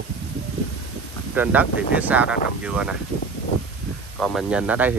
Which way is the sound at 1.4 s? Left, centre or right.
Centre.